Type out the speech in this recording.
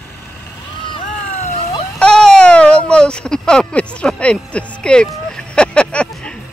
Oh, almost. Mom is trying to escape.